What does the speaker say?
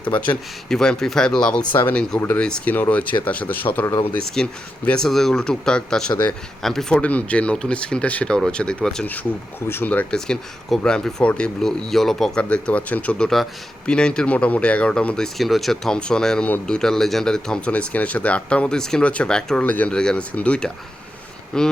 পাচ্ছেন। Ivo MP5 level 7 ইনকিউবেটরের স্কিনও রয়েছে, তার সাথে 17টার মধ্যে স্কিন, ভিএসএস এগুলো টুকটাক, তার সাথে MP14 যে নতুন স্কিনটা সেটাও রয়েছে। দেখতে পাচ্ছেন খুবই সুন্দর একটা skin, cobra MP40 blue yellow poker দেখতে পাচ্ছেন 14টা, P90-র মোটামুটি 11টার মধ্যে স্কিন রয়েছে, থমসনের দুইটা লেজেন্ডারি থমসন স্কিনের সাথে 8টার মতো স্কিন রয়েছে, ভ্যাক্টর লেজেন্ডারি গান স্কিন দুইটা।